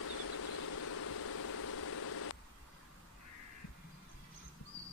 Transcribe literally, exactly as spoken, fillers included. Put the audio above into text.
(no speech)